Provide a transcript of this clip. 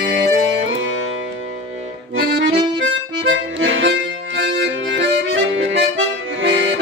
(no speech)